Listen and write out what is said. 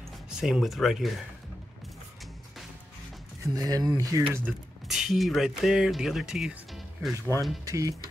Same with right here. And then here's the T right there, the other T. Here's one T.